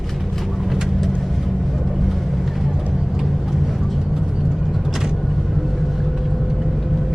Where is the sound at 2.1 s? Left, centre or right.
Centre.